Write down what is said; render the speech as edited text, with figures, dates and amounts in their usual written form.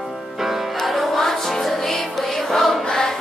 I don't want you to leave, will you hold my